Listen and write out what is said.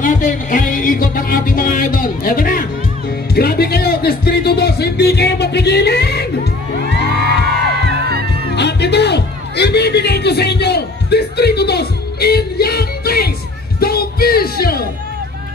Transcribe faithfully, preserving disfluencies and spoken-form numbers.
Atin ay ikot ang ating mga idol. Eto na! Grabe kayo, Distrito two, hindi kayo mapigilan! At ito, ibibigay ko sa inyo, Distrito two, in your face, the official.